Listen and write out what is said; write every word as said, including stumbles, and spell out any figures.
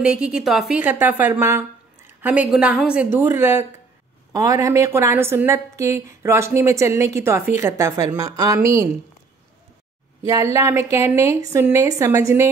नेकी की तौफ़ीक़ अता फ़रमा, हमें गुनाहों से दूर रख और हमें कुरान और सुन्नत की रोशनी में चलने की तौफ़ीक़ अता फ़रमा, आमीन। या अल्लाह हमें कहने, सुनने, समझने।